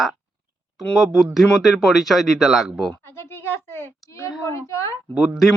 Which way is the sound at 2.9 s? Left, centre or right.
Left.